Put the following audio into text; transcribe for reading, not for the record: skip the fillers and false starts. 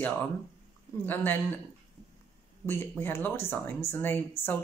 Yarn, and then we had a lot of designs, and they sold.